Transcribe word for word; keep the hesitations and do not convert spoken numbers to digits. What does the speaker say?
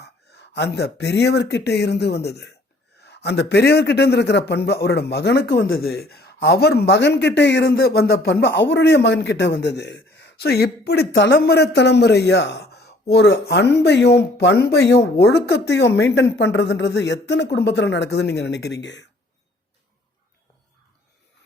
அந்த பெரியவர்கிட்ட இருந்து வந்தது. அந்த பெரியவர்கிட்ட இருந்து இருக்கிற பண்பு அவரோட மகனுக்கு வந்தது. அவர் மகன்கிட்ட இருந்து வந்த பண்பு அவருடைய மகன்கிட்ட வந்தது. ஸோ இப்படி தலைமுறை தலைமுறையா ஒரு அன்பையும் பண்பையும் ஒழுக்கத்தையும் மெயின்டைன் பண்றதுன்றது எத்தனை குடும்பத்தில் நடக்குதுன்னு நீங்க நினைக்கிறீங்க?